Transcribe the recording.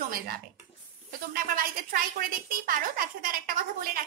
জমে যাবে। তো তোমরা একবার বাড়িতে ট্রাই করে দেখতেই পারো। তার সাথে আর একটা কথা বলে রাখি।